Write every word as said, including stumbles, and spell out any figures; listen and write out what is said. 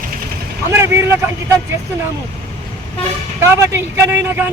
అమరవీరులకు అంకితం చేస్తున్నాము. కాబట్టి ఇకనైనా కానీ.